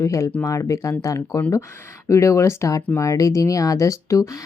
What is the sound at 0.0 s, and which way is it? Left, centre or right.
A woman's voice, left.